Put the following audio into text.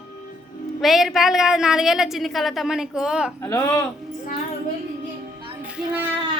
1000 రూపాయలు కాదు, 4000 వచ్చింది కలతమ్మ నీకు. హలో. 4000 ఇచ్చిన.